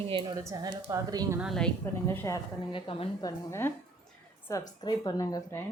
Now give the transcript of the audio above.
நீங்கள் என்னோடய சேனலை பார்க்குறீங்கன்னா லைக் பண்ணுங்கள், ஷேர் பண்ணுங்கள், கமெண்ட் பண்ணுங்கள், சப்ஸ்கிரைப் பண்ணுங்கள் ஃப்ரெண்ட்ஸ்.